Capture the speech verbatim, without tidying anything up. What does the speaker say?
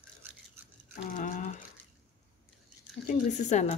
Uh, I think this is enough.